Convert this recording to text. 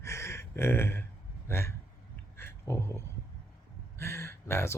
เออ นะ โอ้โห น่าส